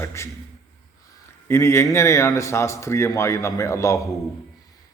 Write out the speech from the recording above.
സാക്ഷി. ഇനി എങ്ങനെയാണ് ശാസ്ത്രീയമായി നമ്മെ അള്ളാഹു